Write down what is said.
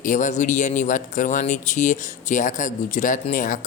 એવા વિડીયાની વાત કરવાની છીએ જે આખા ગુજરાતને આખા.